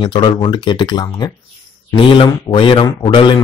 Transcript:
தொடர்பு கொண்டு கேட்டுக்கலாமுங்க. நீளம், உயரம், உடலின்